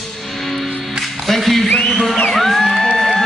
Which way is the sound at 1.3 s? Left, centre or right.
Centre.